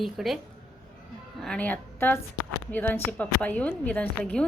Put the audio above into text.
इकडे. आणि आत्ताच विरांशचे पप्पा येऊन विरांशला घेऊन.